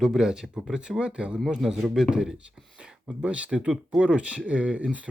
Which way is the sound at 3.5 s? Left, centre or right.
Right.